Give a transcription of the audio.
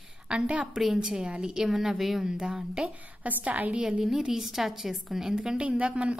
అంటే అప్పుడు ఏం చేయాలి, ఏమన్నా వే ఉందా అంటే ఫస్ట్ ఐడిఎల్ఈని రీస్టార్ట్ చేసుకుని, ఎందుకంటే ఇందాక మనం